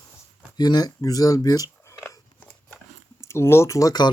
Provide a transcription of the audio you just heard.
Yine güzel bir lotla.